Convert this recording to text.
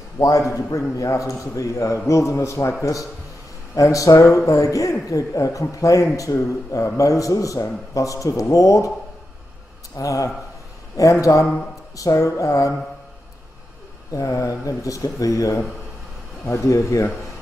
Why did you bring me out into the wilderness like this? And so they again complained to Moses and thus to the Lord. Let me just get the idea here.